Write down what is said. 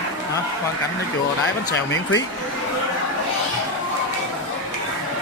Quang cảnh ở chùa đãi bánh xèo miễn phí.